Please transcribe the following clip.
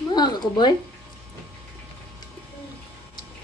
Mga kakuboy.